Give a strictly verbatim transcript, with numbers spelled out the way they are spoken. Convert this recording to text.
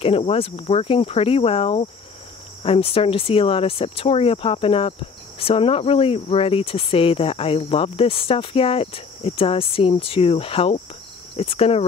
And it was working pretty well. I'm starting to see a lot of septoria popping up. So I'm not really ready to say that I love this stuff yet. It does seem to help. It's gonna